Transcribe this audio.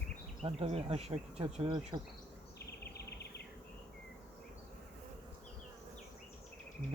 Ben tabi aşağıdaki çerçeveleri çok.